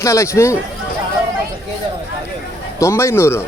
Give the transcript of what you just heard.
Lakshmi 900.